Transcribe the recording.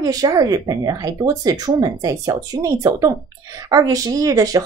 月12日，本人还多次出门在小区内走动。2月11日的时候。